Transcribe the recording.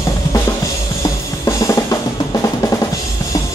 (no speech)